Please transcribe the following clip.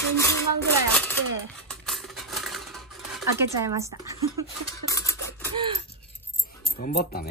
40万ぐらいあって、開けちゃいました。頑張ったね。